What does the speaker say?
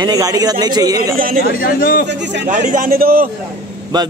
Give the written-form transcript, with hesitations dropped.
नहीं, गाड़ी के साथ नहीं चाहिए, गाड़ी जाने दो। बस।